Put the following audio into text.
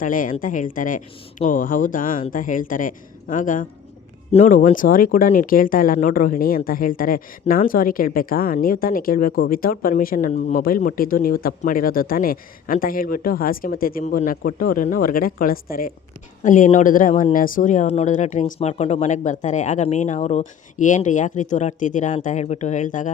ಅಂತ ಹೇಳ್ತಾರೆ. ಓ ಹೌದಾ ಅಂತ ಹೇಳ್ತಾರೆ. ಆಗ ನೋಡು, ಒಂದು ಸಾರಿ ಕೂಡ ನೀನು ಕೇಳ್ತಾ ಇಲ್ಲ ನೋಡು ರೋಹಿಣಿ ಅಂತ ಹೇಳ್ತಾರೆ. ನಾನು ಸಾರಿ ಕೇಳಬೇಕಾ? ನೀವು ತಾನೇ ಕೇಳಬೇಕು. ವಿತೌಟ್ ಪರ್ಮಿಷನ್ ನನ್ನ ಮೊಬೈಲ್ ಮುಟ್ಟಿದ್ದು ನೀವು ತಪ್ಪು ಮಾಡಿರೋದು ತಾನೇ ಅಂತ ಹೇಳಿಬಿಟ್ಟು ಹಾಸಿಗೆ ಮತ್ತು ದಿಂಬನ್ನು ಕೊಟ್ಟು ಅವರನ್ನು ಹೊರಗಡೆ ಕಳಿಸ್ತಾರೆ. ಅಲ್ಲಿ ನೋಡಿದ್ರೆ ಮೊನ್ನೆ ಸೂರ್ಯ ಅವ್ರು ನೋಡಿದ್ರೆ ಡ್ರಿಂಕ್ಸ್ ಮಾಡಿಕೊಂಡು ಮನೆಗೆ ಬರ್ತಾರೆ. ಆಗ ಮೀನಾ ಅವರು, ಏನು ರೀ ಯಾಕೆ ರೀ ತೂರಾಡ್ತಿದ್ದೀರಾ ಅಂತ ಹೇಳಿಬಿಟ್ಟು ಹೇಳಿದಾಗ.